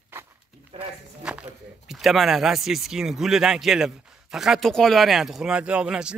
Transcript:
Bitta российский buqacha. Bitta mana российский ni gulidan kelib, faqat to'qol varianti, hurmatli obunachilar.